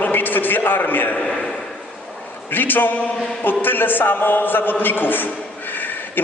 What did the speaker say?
Bitwy dwie armie. Liczą po tyle samo zawodników. I